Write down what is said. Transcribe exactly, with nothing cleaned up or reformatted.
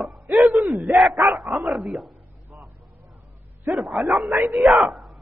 इज़्न लेकर अमर दिया, सिर्फ अलम नहीं दिया।